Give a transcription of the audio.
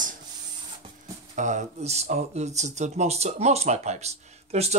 It's most of my pipes. There's still